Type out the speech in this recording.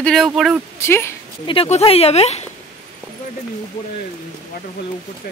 ধীরে উপরে উঠছি। এটা কোথায় যাবে?